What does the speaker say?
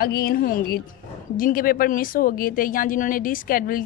Again होंगे, जिनके paper miss हो गए थे या जिन्होंने रिस्केड्यूल।